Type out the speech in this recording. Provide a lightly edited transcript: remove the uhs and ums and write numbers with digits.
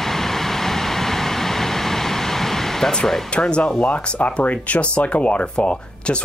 That's right, turns out locks operate just like a waterfall, just